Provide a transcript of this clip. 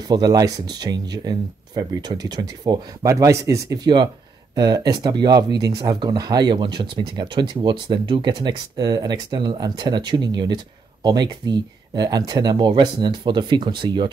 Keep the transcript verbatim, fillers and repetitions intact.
For the license change in February twenty twenty-four. My advice is, if your uh, S W R readings have gone higher when transmitting at twenty watts, then do get an, ex uh, an external antenna tuning unit or make the uh, antenna more resonant for the frequency you're